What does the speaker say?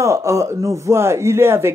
nous voit, il est avec.